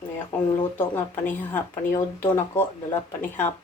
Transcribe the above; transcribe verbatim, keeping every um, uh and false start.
May akong luto nga paniha, paniudto nako, dala panihap.